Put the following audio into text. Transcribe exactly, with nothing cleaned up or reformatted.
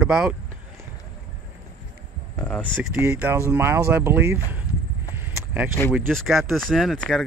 About uh, sixty-eight thousand miles, I believe. Actually, we just got this in. It's got to